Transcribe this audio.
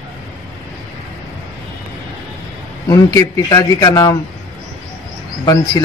उनके पिताजी का नाम बंसी।